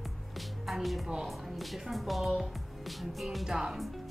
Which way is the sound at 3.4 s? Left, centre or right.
Centre.